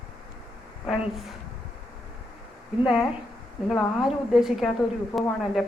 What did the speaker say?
Friends, ഇന്ന് നിങ്ങളാരും ഉദ്ദേശിക്കാത്ത ഒരു വിഭവമാണ് എന്റെ.